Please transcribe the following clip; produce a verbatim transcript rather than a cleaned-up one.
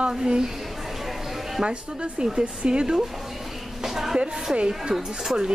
Mas tudo assim, tecido perfeito, escolhido.